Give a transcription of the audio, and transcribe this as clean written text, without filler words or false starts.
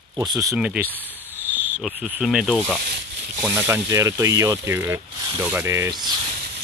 おすすめです。おすすめ動画。こんな感じでやるといいよっていう動画です。